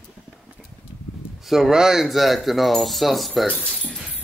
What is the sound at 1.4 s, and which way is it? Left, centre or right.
Speech, centre.